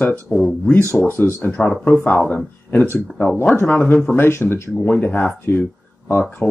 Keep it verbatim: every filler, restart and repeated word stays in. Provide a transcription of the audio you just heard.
Or resources and try to profile them. And it's a, a large amount of information that you're going to have to uh, collect.